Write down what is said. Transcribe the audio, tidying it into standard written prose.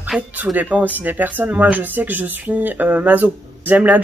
Après, tout dépend aussi des personnes. Moi, je sais que je suis maso. J'aime la